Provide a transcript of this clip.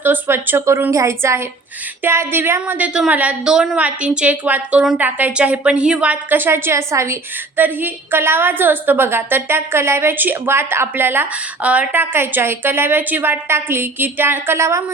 तो स्वच्छ करून घ्यायचा आहे. त्या दिव्यामध्ये तुम्हाला 2 वातींची एक वात करून टाकायची आहे. पण ही वात कशाची असावी, तर ही कलावा जो असतो बघा, तर त्या कलाव्याची वात आपल्याला टाकायची आहे. कलाव्याची वात टाकली की त्या कलावा.